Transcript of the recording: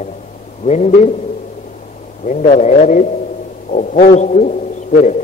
Wind or air is opposed to spirit.